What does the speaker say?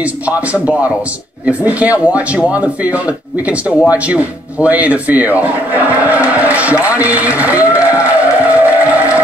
Pop some bottles. If we can't watch you on the field, we can still watch you play the field. Johnny Be Bad.